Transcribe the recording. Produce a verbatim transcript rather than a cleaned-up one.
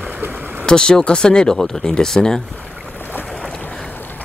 年を重ねるほどにですね。